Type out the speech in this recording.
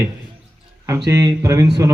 आमचे प्रवीण सोनवणे.